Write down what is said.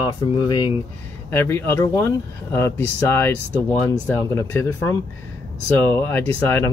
Off removing every other one besides the ones that I'm going to pivot from. So I decide I'm